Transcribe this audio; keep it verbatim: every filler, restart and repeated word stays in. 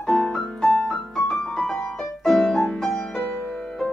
(no speech)